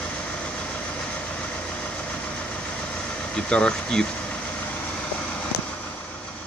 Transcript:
И тарахтит.